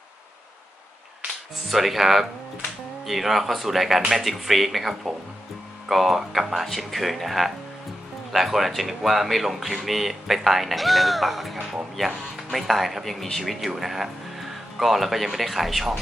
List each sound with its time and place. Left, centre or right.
1.7 s speech: centre